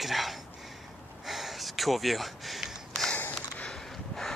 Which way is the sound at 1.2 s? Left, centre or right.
Centre.